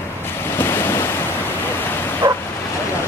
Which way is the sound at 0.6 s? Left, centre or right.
Left.